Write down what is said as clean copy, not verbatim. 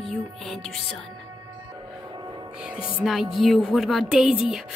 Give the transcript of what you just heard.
You and your son. This is not you. What about Daisy?